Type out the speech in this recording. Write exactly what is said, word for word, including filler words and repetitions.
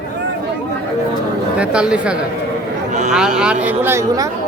তেতাল্লিশ হাজার। আর আর এগুলা এগুলা?